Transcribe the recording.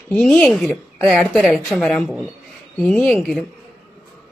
ഇനിയെങ്കിലും, അതായത് അടുത്തൊരു ഇലക്ഷൻ വരാൻ പോകുന്നു, ഇനിയെങ്കിലും.